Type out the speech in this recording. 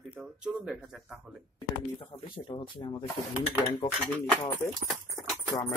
তো চলুন দেখা যাক তাহলে। এটা নিতে হবে, সেটা হচ্ছে আমাদেরকে বিন, গ্র্যান্ড কফি বিন নিতে হবে। তো আমরা